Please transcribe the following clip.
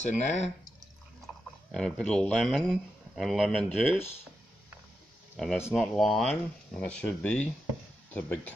In there, and a bit of lemon and lemon juice, and that's not lime, and it should be to